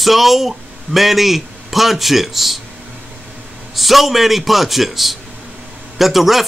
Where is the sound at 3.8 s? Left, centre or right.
Centre.